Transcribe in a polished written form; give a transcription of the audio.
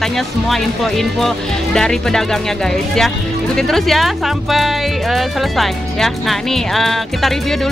Tanya semua info-info dari pedagangnya guys ya. Ikutin terus ya sampai selesai ya. Nah ini kita review dulu.